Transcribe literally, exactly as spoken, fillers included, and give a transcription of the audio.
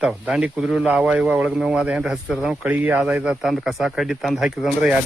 ದಾಂಡಿ ಕುದುರೆ ಅವ ಇವ ಒಳಗ ಮೇವು ಅದ ಏನ್ರ ಹಚ್ತಿರ್ತಾವ. ಕಳಿಗೆ ಆದ ಇದ ತಂದ್ ಕಸ ಕಡ್ಡಿ ತಂದ್ ಹಾಕಿದಂದ್ರ.